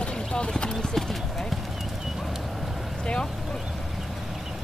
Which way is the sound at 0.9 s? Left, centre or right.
Centre.